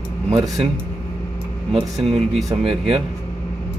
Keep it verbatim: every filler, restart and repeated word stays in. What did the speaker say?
Mersin. Mersin will be somewhere here.